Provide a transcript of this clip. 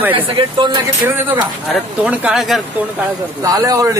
सगळे टोल नाके फिरून येतो का? अरे तोंड काळा कर, तोंड काळा कर. झालंय ऑलरेडी.